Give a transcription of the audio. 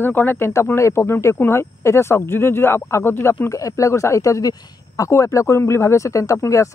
কৰা নাই, তেন্তে আপোনাৰ এই প্ৰব্লেমটো একো নহয়। এতিয়া চাওক, যদি আগত যদি আপোনালোকে এপ্লাই কৰিছে, এতিয়া যদি আকৌ এপ্লাই কৰিম বুলি ভাবি আছে, তেন্তে আপোনালোকে।